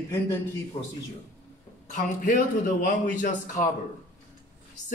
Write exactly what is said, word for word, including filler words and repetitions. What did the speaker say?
Dependent T procedure. Compared to the one we just covered.